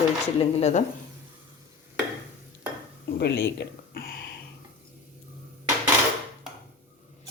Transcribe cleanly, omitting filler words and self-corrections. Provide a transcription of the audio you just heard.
ഒഴിച്ചില്ലെങ്കിലത് വെളിയിൽ കിടക്കും.